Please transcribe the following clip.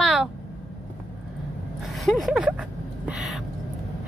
ล่า